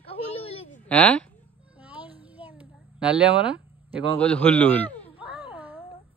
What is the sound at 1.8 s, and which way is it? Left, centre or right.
Music, centre.